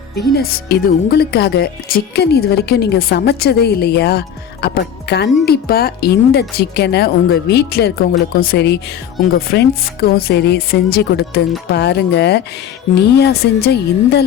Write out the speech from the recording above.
Venus, இது உங்களுக்காக. Chicken இது வரைக்கும் நீங்கள் சமைச்சதே இல்லையா? அப்போ கண்டிப்பாக இந்த சிக்கனை உங்கள் வீட்டில் இருக்கவங்களுக்கும் சரி, உங்கள் ஃப்ரெண்ட்ஸ்க்கும் சரி செஞ்சு கொடுத்து பாருங்கள். நீயா செஞ்ச இந்த